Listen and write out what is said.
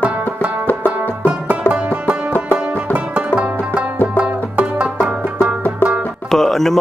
په.